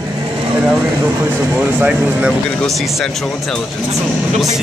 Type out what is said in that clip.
And now we're gonna go play some motorcycles, and then we're gonna go see Central Intelligence. We'll see.